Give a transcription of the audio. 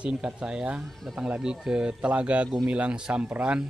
Singkat saya datang lagi ke Telaga Gumilang Samperan.